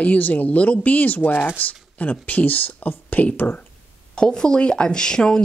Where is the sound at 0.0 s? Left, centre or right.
Left.